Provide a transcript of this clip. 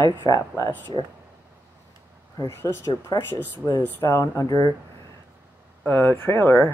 Trap last year. Her sister Precious was found under a trailer.